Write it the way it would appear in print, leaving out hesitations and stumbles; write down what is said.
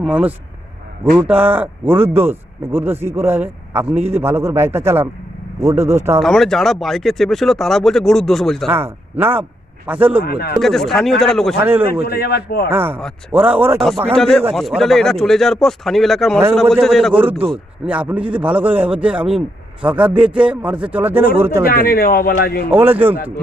মানুষ গরুটা গরুর দোষ, গরুর দোষ কী করে হবে? আপনি যদি ভালো করে বাইকটা চালান, গরুটার দোষটা হবে। তার মানে যারা বাইকে চেপেছিল তারা বলছে গরুর দোষ বলছে তারা। হ্যাঁ, না, পাশের লোক বলছে। ঠিক আছে, স্থানীয় যারা লোক আছে। স্থানীয় লোক বলছে। হ্যাঁ। আচ্ছা। ওরা ওরা বাগান দিয়ে গেছে, ওরা বাগান দিয়ে হসপিটালে এরা চলে যাওয়ার পর স্থানীয় এলাকার মানুষরা বলছে যে এটা গরুর দোষ। আপনি যদি ভালো করে বলছে, আমি সরকার দিয়েছে মানুষের চলার জন্য, গরু চলার জন্য, অবলা জন্তু।